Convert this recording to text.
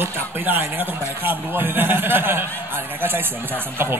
รถกลับไม่ได้นะครับต้องแบกข้ามรั้วเลยนะ ยังไงก็ใช้เสียงประชาสัมพันธ์